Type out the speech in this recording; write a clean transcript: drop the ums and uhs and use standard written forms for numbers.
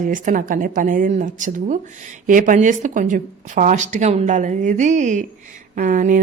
చేస్తే నాకు అనే పని అనేది నచ్చదు. ఏ పని చేస్తే కొంచెం ఫాస్ట్గా ఉండాలనేది నేను.